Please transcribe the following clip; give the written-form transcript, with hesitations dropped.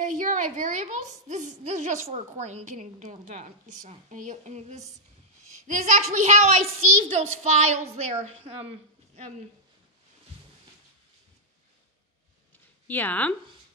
Here are my variables. This is just for recording. You can ignore that. So, and this is actually how I save those files there. Yeah.